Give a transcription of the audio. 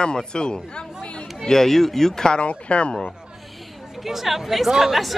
Camera too. Yeah, you caught on camera. Keisha, please cut that shit.